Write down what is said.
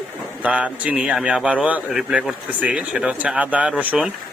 দারচিনি আমি আবারও রিপ্লাই করতেছি, সেটা হচ্ছে আদা, রসুন।